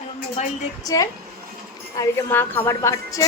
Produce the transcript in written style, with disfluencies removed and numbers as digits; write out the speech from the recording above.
Mobile দেখছে, আর এই যে মা খাবার বাড়ছে।